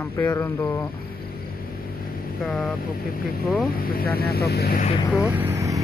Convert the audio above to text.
Mampir untuk ke Bukit Bego, tujuannya ke Bukit Bego.